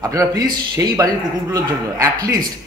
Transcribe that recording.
আপনারা প্লিজ সেই বাড়ির কুকুরগুলোর জন্য অ্যাটলিস্ট।